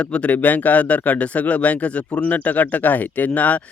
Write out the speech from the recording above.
कागदपत्रे, बँक आधार कार्ड, सगळं बँकेचं पूर्ण टकाटक आहे त्यांना.